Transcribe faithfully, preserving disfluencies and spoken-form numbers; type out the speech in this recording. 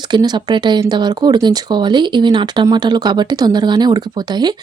Skin separate అయ్యేంత వరకు ఉడికించుకోవాలి. ఇవి నాటు టమాటాలు కాబట్టి తొందరగానే ఉడికిపోతాయి.